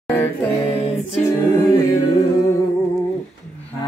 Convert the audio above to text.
Birthday to you.